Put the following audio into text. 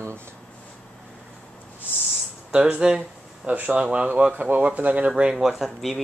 Thursday of showing what weapons I'm gonna bring, what type of BB.